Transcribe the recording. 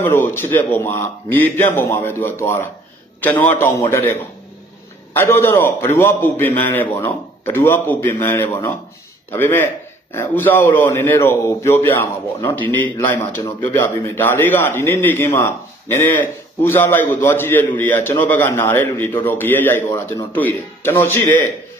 မတော်ချစ်တဲ့ပုံမှာ မြေပြန့်ပုံမှာပဲ သူကသွားတာ။ ကျွန်တော်ကတောင်ပေါ်တက်တဲ့ကောင်။ အဲ့တော့ကျတော့ ဘယ်သူကပူပင်မန်းလဲပေါ့နော်၊ ဘယ်သူကပူပင်မန်းလဲပေါ့နော်။ ဒါပေမဲ့ ဦးစားကိုတော့ နည်းနည်းတော့ ဟိုပြောပြရမှာပေါ့နော်။ ဒီနေ့ live မှာ ကျွန်တော်ပြောပြပေးမယ်။ ဒါလေးက ဒီနေ့နေ့ခင်းမှာ နည်းနည်း ဦးစား live ကိုသွားကြည့်တဲ့လူတွေက ကျွန်တော်ဘက်ကနာတဲ့လူတွေ တော်တော်ကြရဲရိုက်သွားတာ ကျွန်တော်တွေ့တယ်။ ကျွန်တော်ရှိတယ်။